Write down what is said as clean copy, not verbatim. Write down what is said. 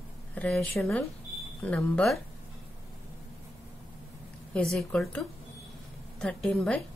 Rational number is equal to 13 by